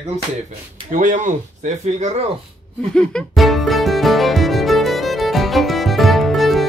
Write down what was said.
एकदम सेफ है। क्यों भाई अम्मू, सेफ फील कर रहे हो?